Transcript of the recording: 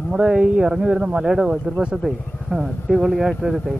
നമ്മുടെ ഈ ഇറങ്ങി വരുന്ന മലയുടെ എതിർവശത്തെ അടിപൊളിയായിട്ടൊരു തേയില.